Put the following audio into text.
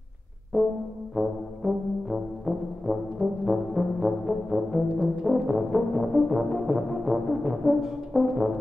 (no speech)